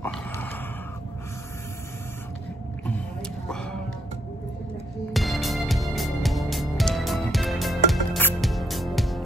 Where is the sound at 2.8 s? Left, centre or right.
Centre.